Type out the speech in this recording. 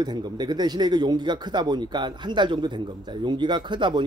된 겁니다. 그 대신에 이거 용기가 크다 보니까 한 달 정도 된 겁니다. 용기가 크다 보니까.